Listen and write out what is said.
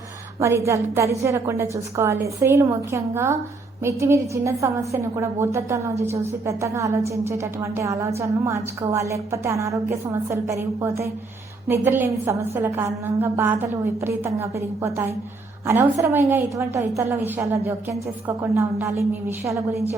మరి దరిచేరకుండా చూసుకోవాలి. స్త్రీలు ముఖ్యంగా మితిమీరి చిన్న సమస్యను కూడా భూతద్దంలోంచి చూసి పెద్దగా ఆలోచించేటటువంటి ఆలోచనలు మార్చుకోవాలి. లేకపోతే అనారోగ్య సమస్యలు పెరిగిపోతాయి. నిద్రలేని సమస్యల కారణంగా బాధలు విపరీతంగా పెరిగిపోతాయి. అనవసరమైన ఇటువంటి ఇతరుల విషయాల్లో జోక్యం చేసుకోకుండా ఉండాలి. మీ విషయాల గురించి.